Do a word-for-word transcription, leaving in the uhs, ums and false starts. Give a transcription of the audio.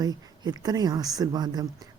எத்தனை ஆசிர்வாதம்.